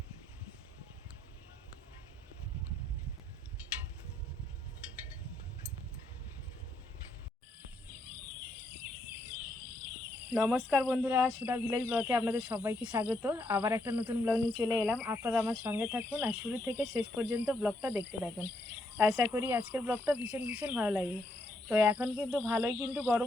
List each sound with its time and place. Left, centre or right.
10.3 s speech: centre